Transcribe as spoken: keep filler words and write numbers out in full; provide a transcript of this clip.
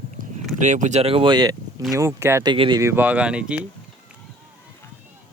రేపు జరగబోయే new category విభాగానికి.